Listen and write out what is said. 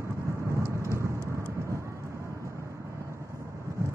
(no speech)